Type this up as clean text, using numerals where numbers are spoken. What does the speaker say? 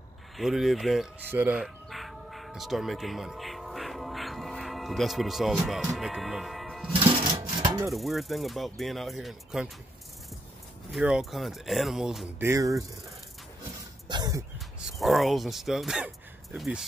Go to the event, set up, and start making money. Because that's what it's all about, making money. You know the weird thing about being out here in the country? You hear all kinds of animals and deers and squirrels and stuff. It'd be